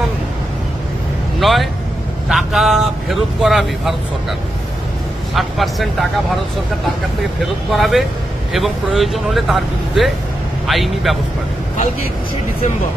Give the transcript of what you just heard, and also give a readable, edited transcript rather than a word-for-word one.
নয়, টাকা ফেরত করাবে ভারত সরকার। 60% টাকা ভারত সরকার তার কাছ থেকে ফেরত করাবে এবং প্রয়োজন হলে তার বিরুদ্ধে আইনি ব্যবস্থা নেবে। কালকে 21শে ডিসেম্বর।